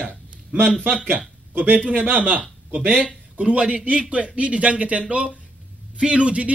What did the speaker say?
Man fakka, ko bee tun heɓaa ma, ko bee, ko ɗum waɗi ɗi ɗi janngeten ɗoo, fi'iluuji ɗi.